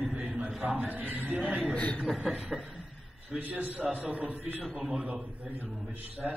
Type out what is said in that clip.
Equation, I promise. This is the only way. Which is so-called Fisher-Kolmogorov equation, which says